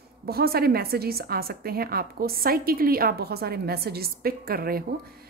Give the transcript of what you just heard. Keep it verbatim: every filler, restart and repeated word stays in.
बहुत सारे मैसेजेस आ सकते हैं आपको, साइकिकली आप बहुत सारे मैसेजेस पिक कर रहे हो।